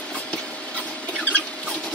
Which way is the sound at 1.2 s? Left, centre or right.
Left.